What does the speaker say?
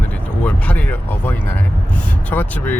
오늘이 5월 8일 어버이날 처갓집을.